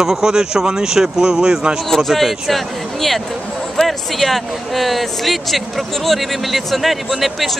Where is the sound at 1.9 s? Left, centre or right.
Centre.